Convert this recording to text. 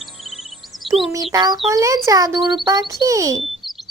তুমি তাহলে জাদুর পাখি।